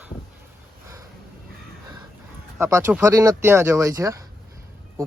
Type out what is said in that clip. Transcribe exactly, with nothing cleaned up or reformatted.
આ પાછું ફરીને જ ત્યાં જવાય છે.